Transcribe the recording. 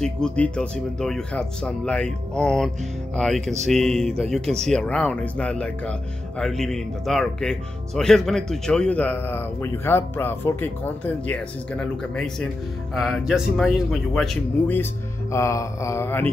Good details, even though you have some light on. You can see that you can see around. It's not like I'm living in the dark, okay? So I just wanted to show you that when you have 4K content, yes, it's gonna look amazing. Just imagine when you're watching movies and